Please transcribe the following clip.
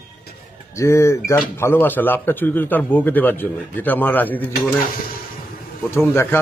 যে যার ভালোবাসা লাভটা চুরি করেছে তার বউকে দেওয়ার জন্য, যেটা আমার রাজনীতি জীবনে প্রথম দেখা।